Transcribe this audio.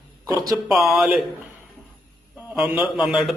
കുറച്ച് പാല് ഒന്ന് നന്നായിട്ട്.